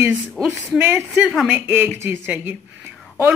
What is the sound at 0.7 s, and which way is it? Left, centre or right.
Speech, right.